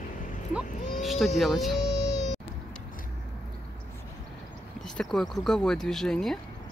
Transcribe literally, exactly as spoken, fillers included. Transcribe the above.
Ну, что делать? Здесь такое круговое движение.